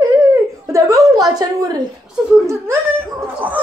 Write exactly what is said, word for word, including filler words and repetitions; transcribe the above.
ودابا والله تنوريك.